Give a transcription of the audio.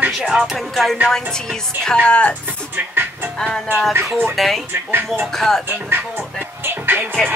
It up and go 90s Kurt and Courtney, or more Kurt than the Courtney, and get